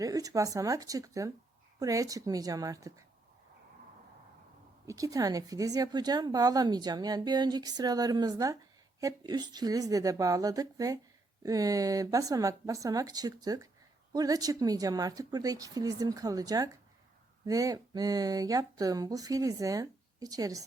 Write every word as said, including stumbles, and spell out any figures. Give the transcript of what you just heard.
üç basamak çıktım. Buraya çıkmayacağım artık. İki tane filiz yapacağım. Bağlamayacağım. Yani bir önceki sıralarımızda hep üst filizle de bağladık ve e, basamak basamak çıktık. Burada çıkmayacağım artık. Burada iki filizim kalacak ve e, yaptığım bu filizin içerisine